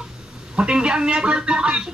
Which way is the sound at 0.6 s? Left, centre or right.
Right.